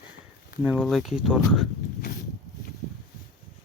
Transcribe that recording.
Невеликий торг.